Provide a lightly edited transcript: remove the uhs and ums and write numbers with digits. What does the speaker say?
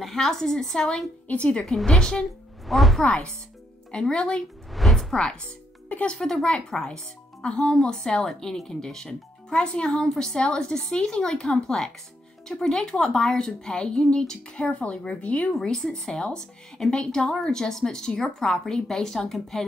The house isn't selling, it's either condition or price. And really, it's price. Because for the right price, a home will sell in any condition. Pricing a home for sale is deceivingly complex. To predict what buyers would pay, you need to carefully review recent sales and make dollar adjustments to your property based on competitive.